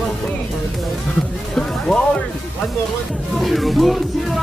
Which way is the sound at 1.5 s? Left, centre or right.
Left.